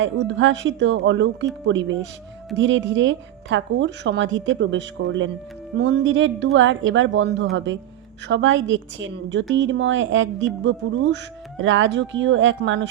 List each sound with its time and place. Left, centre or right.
0.0 s a woman's voice: right